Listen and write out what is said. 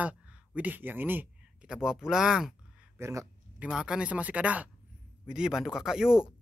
Widih, yang ini kita bawa pulang biar nggak dimakan nih sama si kadal. Widih, bantu kakak yuk.